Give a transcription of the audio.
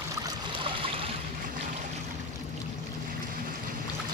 (no speech)